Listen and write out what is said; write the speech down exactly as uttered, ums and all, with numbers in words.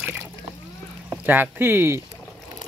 จากที่